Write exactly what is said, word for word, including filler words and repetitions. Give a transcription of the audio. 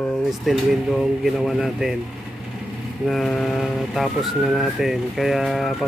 Steel window ang ginawa natin na tapos na natin. Kaya.